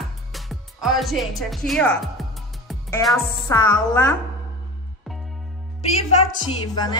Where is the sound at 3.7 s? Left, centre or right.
Centre.